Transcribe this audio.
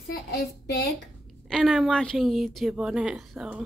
It's big. And I'm watching YouTube on it, so.